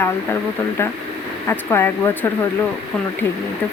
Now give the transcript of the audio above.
আলতার বোতলটা আজ কয়েক বছর হলো কোনো ঠিক নেই। তো।